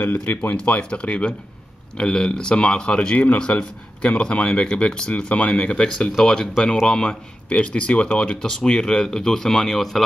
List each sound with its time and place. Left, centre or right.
0.0 s speech: left
0.6 s a man's voice: left
6.2 s a man's voice: centre
8.2 s speech: centre